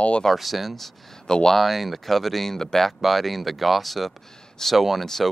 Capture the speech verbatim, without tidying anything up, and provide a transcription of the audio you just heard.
All of our sins, the lying, the coveting, the backbiting, the gossip, so on and so